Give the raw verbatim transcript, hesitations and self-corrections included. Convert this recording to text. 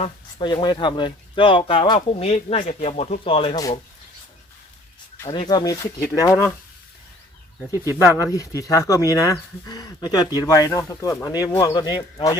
ก็ยังไม่ได้ทำเลย ก็กะว่าพรุ่งนี้น่าจะเสียบหมดทุกตอเลยครับผม อันนี้ก็มีที่ติดแล้วเนาะ ที่ติดบ้างที่ติดช้าก็มีนะ ไม่ใช่ติดไวเนาะทุกท่านอันนี้ม่วงต้นนี้เอา